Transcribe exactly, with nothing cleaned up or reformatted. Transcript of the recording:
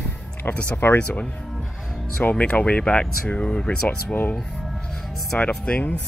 Of the Safari Zone. So we'll make our way back to Resorts World side of things.